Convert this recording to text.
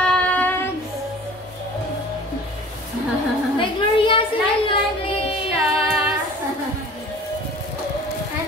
May Gloria, say hello, please.